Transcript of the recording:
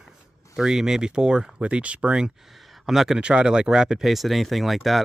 3, maybe 4 with each spring. I'm not going to try to like rapid pace it, anything like that.